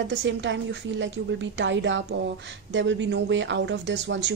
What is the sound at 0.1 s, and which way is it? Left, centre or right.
A woman's voice, right.